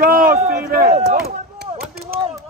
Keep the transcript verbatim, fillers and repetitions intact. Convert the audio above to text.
Go, Steven! One v one.